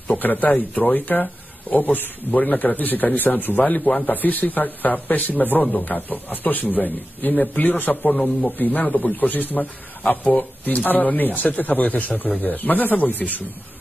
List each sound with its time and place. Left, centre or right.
0.1 s a man's voice: left
4.1 s a man's voice: left
8.2 s a man's voice: centre
8.5 s a man's voice: left